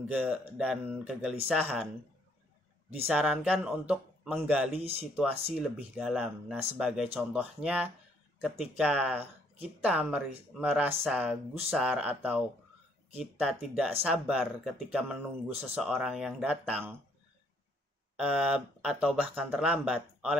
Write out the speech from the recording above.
Dan kegelisahan, disarankan untuk menggali situasi lebih dalam. Nah, sebagai contohnya, ketika kita merasa gusar atau kita tidak sabar ketika menunggu seseorang yang datang atau bahkan terlambat.